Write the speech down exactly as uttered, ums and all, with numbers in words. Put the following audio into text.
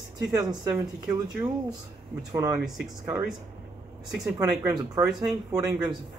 two thousand seventy kilojoules, which is four ninety-six calories, sixteen point eight grams of protein, fourteen grams of